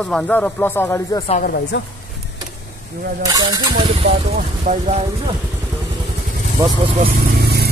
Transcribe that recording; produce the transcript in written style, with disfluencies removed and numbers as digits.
भन्छ र प्लस अगाडि चाहिँ सागर भाइ छ। यो गाई चाहन्छु मैले बाटोमा बाइक राखेको छु। बस बस बस।